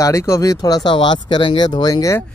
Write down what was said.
गाड़ी को भी थोड़ा सा वॉश करेंगे, धोएंगे।